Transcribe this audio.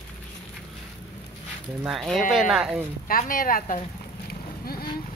Penake, penake. Kamera tuh.